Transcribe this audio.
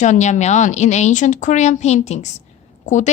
였냐면 in ancient Korean paintings. 고대